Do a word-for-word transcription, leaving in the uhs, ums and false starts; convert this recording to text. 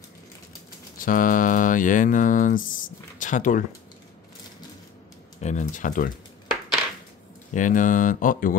자, 얘는 차돌, 얘는 차돌, 얘는 어 요거.